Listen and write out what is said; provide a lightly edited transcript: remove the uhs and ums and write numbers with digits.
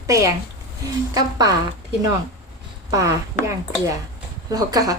แตง กับปลาพี่น้อง ปลาย่างเกลือ แล้วก็